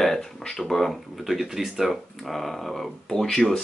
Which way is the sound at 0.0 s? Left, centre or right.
Centre.